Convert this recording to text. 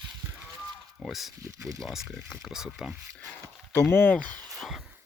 Ось, будь ласка, яка красота. Тому.